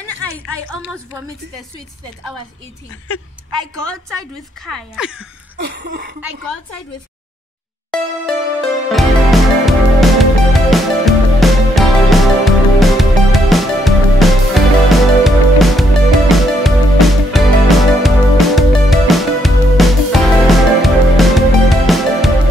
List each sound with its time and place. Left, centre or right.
0.7 s speech: centre
4.6 s speech: centre
5.6 s a sound: right
7.9 s music: centre